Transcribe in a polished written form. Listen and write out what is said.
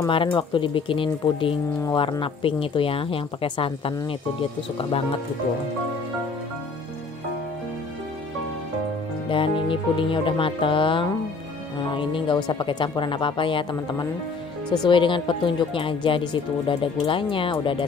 Kemarin waktu dibikinin puding warna pink itu ya, yang pakai santan itu, dia tuh suka banget gitu. Dan ini pudingnya udah mateng. Nah, ini nggak usah pakai campuran apa-apa ya teman-teman, sesuai dengan petunjuknya aja. Di situ udah ada gulanya, udah ada